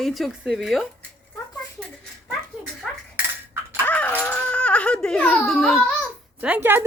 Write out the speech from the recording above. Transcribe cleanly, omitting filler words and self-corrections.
Çok seviyor. Bak bak kedi. Bak kedi bak. Aa, devirdiniz. Sen kendi